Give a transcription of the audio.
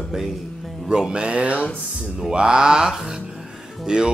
Bem romance no ar. Eu